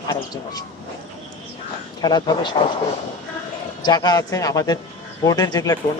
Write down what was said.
আরেকজন আসুক, খেলাতে হবে, সাহস করে খেলা। জায়গা আছে আমাদের বোর্ডের যেগুলো।